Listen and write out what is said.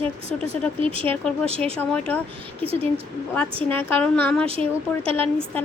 ছোটো ছোটো clip share করব সে সময়টা কিছুদিন পাচ্ছি না, কারণ আমার সেই উপরতলা নিচতলা।